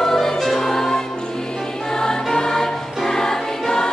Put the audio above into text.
Enjoy being a guy, having a